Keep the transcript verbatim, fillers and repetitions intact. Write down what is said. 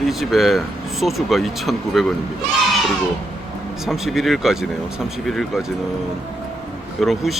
이 집에 소주가 이천구백 원입니다. 그리고 삼십일 일까지네요. 삼십일 일까지는 이런 후식.